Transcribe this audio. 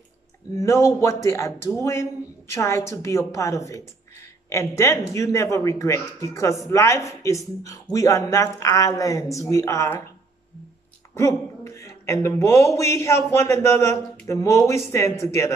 Know what they are doing, try to be a part of it. And then you never regret, because life is, we are not islands, we are group. And the more we help one another, the more we stand together.